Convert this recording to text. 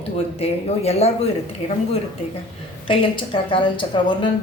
ಅಂತೆ. ಅಯ್ಯೋ, ಎಲ್ಲರಿಗೂ ಇರುತ್ತೆ ರೀ, ನಮಗೂ ಇರುತ್ತೆ. ಈಗ ಕೈಯಲ್ಲಿ ಚಕ್ರ, ಕಾಲಲ್ಲಿ ಚಕ್ರ, ಒಂದೊಂದು.